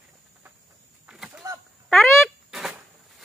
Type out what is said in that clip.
Tarik.